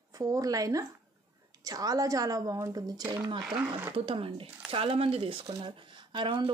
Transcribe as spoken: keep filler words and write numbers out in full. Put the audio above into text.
Four line చాలా చాలా బాగుంటుంది. చైన్ మాత్రం అద్భుతం అండి. చాలామంది తీసుకున్నారు. అరౌండ్.